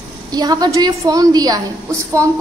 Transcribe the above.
यहाँ पर जो ये फॉर्म दिया है उस फॉर्म को।